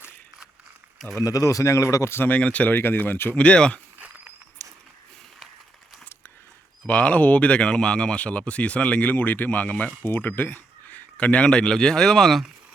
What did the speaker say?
അപ്പോൾ ഇന്നത്തെ ദിവസം ഞങ്ങളിവിടെ കുറച്ച് സമയം ഇങ്ങനെ ചിലവഴിക്കാൻ തീരുമാനിച്ചു. മുജിയാവാ. അപ്പോൾ ആളെ ഹോബി ഇതൊക്കെയാണ്, ആൾ മാങ്ങ മാഷല്ല. അപ്പോൾ സീസൺ അല്ലെങ്കിലും കൂടിയിട്ട് മാങ്ങമ്മ പൂവിട്ടിട്ട് കന്യാങ്ങ ഉണ്ടായിട്ടില്ല വിജയ്. അതേതാ മാങ്ങ?